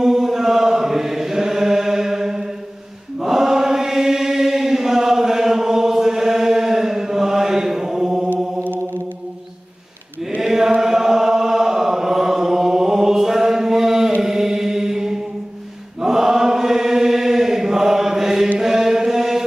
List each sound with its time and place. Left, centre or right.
0.0 s chant: centre
10.4 s chant: centre
14.2 s mantra: centre
16.0 s chant: centre